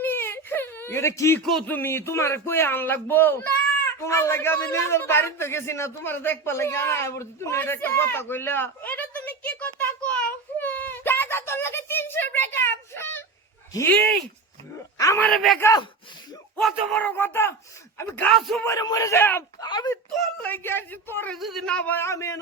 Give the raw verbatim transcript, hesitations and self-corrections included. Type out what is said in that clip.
এটা কি কো তুমি? তোমার কই আন লাগবো? তোমার লাগে আমি নিজের বাড়িতে গেছি না, তোমার দেখবা লাগে আনা পড়ছি, তুমি এটা একটা কথা কইলা। এটা তুমি কি কথা কও? দাদা তোর লাগে তিনশো ব্রেকআপ। কি আমার বেকার? কত বড় কথা! আমি গাছ উপরে মরে যাই, আমি তোর লাগে আছি, তোরে যদি না পাই আমি।